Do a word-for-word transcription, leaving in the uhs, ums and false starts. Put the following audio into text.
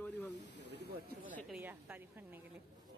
शुक्रिया तारीफ करने के लिए।